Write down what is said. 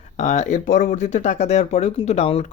এর পরবর্তীতে টাকা দেওয়ার পরেও কিন্তু ডাউনলোড।